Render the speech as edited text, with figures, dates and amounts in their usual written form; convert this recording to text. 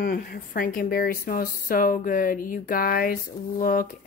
Frankenberry smells so good. You guys, look